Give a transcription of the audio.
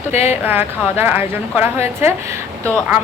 খাওয়া দাওয়ার আয়োজন করা হয়েছে। তো।